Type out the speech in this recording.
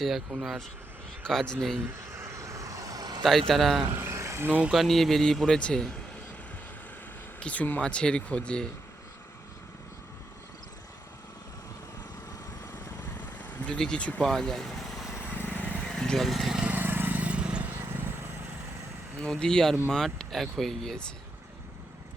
এখন আর কাজ নেই, তাই তারা নৌকা নিয়ে বেরিয়ে পড়েছে কিছু মাছের খোঁজে। যদি কিছু পাওয়া যায় জল থেকে। নদী আর মাঠ এক হয়ে গিয়েছে।